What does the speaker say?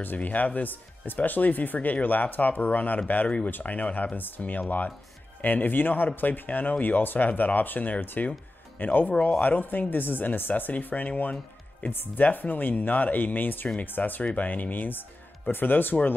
If you have this, especially if you forget your laptop or run out of battery, which I know it happens to me a lot. And if you know how to play piano, you also have that option there too. And overall, I don't think this is a necessity for anyone. It's definitely not a mainstream accessory by any means, but for those who are